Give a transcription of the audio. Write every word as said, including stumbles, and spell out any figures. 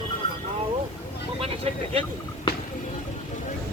मग मला शेट घे तू.